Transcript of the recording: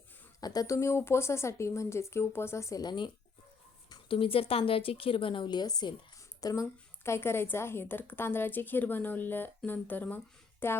आता तुम्ही उपवासासाठी म्हणजेच की उपवास असेल आणि तुम्ही जर तांदळाची खीर बनवली असेल तर मग काय करायचं आहे, तर तांदळाची खीर बनवल्यानंतर मग त्या.